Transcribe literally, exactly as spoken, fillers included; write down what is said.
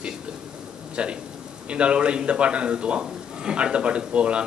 சித்து. சரி, இந்த அளவில் இந்த பாட்டை நிறுத்துவோம். அடுத்த பாட்டுக்கு போகலாம்.